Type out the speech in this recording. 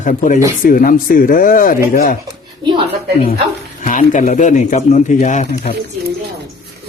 คันผู้ใดอยากซื้อน้ำซื้อเด้อนี่เด้อ มีหอดลอตเตอรี่เอ้า หารกันแล้วเด้อนี่กับนนทิยานะครับ จริงๆแล้ว